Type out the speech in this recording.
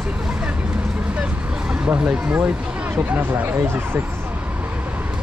បោះលេខ1ឈប់នៅកន្លែង 86។